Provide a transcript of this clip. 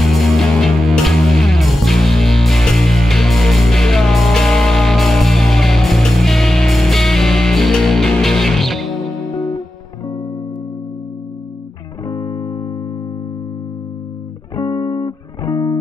(no speech)